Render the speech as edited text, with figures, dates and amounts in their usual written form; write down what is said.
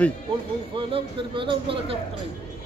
والفوفاله والدرباله والبركة في الطريق.